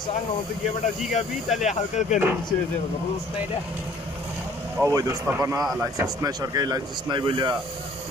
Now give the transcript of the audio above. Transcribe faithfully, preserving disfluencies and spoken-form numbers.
মতো গিয়ে বেটা জিগাবি, তাহলে হালকা হালকা রিলস হয়ে যাবে, বুঝছ না এটা? অবৈধ স্থাপনা, লাইসেন্স নাই, সরকারি লাইসেন্স নাই বলিয়া।